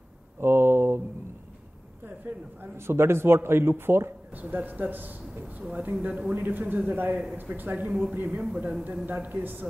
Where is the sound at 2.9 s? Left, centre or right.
Right.